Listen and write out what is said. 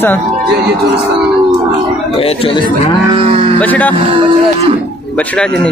ये 40। बछड़ा बछड़ा जी।